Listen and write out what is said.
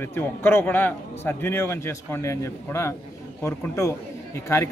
ప్రతి ఒక్కరూ కూడా సద్వినియోగం చేసుకోండి అని చెప్పి కూడా కోరుకుంటూ ఈ కార్యక్రమం.